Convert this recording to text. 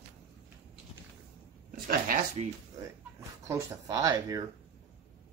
This guy has to be close to 5 here.